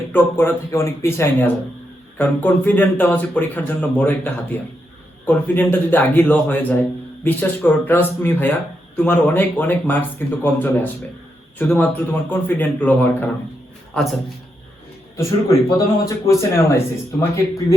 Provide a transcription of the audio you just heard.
Top করা থেকে অনেক পিছায় নেওয়া যাবে। কারণ কনফিডেন্টটা হচ্ছে পরীক্ষার জন্য বড় একটা হাতিয়ার। কনফিডেন্টটা যদি আগে লো হয়ে যায়, বিশ্বাস করো, ট্রাস্ট মি ভাইয়া, তোমার অনেক অনেক মার্কস কিন্তু কম চলে আসবে শুধুমাত্র তোমার কনফিডেন্ট লো হওয়ার কারণে। আচ্ছা, তো শুরু করি। প্রথমে হচ্ছে কোয়েশ্চেন অ্যানালাইসিস। তোমাকে প্রিভিয়াস